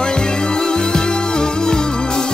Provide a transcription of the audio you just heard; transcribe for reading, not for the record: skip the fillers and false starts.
You.